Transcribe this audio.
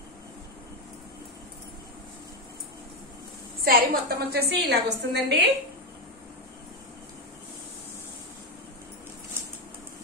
శారీ మొత్తం వచ్చేసి ఇలాగ వస్తుందండి.